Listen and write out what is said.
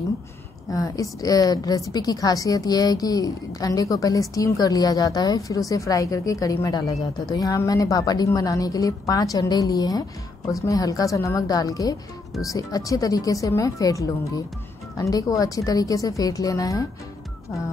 इस रेसिपी की खासियत यह है कि अंडे को पहले स्टीम कर लिया जाता है, फिर उसे फ्राई करके कड़ी में डाला जाता है। तो यहाँ मैंने भापा डीम बनाने के लिए 5 अंडे लिए हैं। उसमें हल्का सा नमक डाल के उसे अच्छे तरीके से मैं फेंट लूँगी। अंडे को अच्छे तरीके से फेंट लेना है।